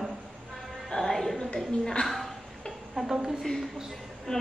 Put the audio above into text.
Ay, yo no terminado. A toquecitos.